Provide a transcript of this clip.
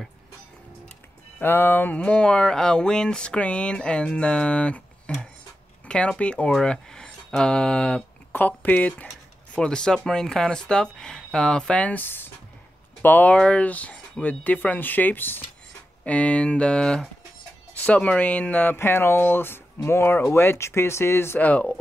More windscreen and canopy or cockpit for the submarine kind of stuff. Fence, bars with different shapes, and submarine panels, more wedge pieces.